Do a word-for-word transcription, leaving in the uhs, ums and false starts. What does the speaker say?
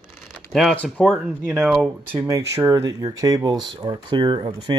Now it's important, you know, to make sure that your cables are clear of the fan.